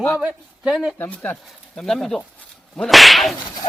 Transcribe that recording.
હું હવે છે ને. તમે તાર તમે જો મને.